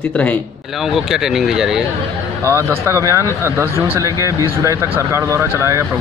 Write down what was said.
रहें। महिलाओं को क्या ट्रेनिंग दी जा रही है? दस्तक अभियान 10 जून से लेकर 20 जुलाई तक सरकार द्वारा चलाया गया।